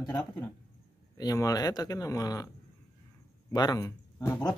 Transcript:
Apa tuh? Ya malah eta kan malah bareng. Nah,